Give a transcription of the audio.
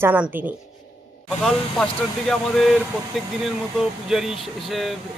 জানান তিনি। সকাল 5টার দিকে আমাদের প্রত্যেক দিনের মতো পূজারি এসে।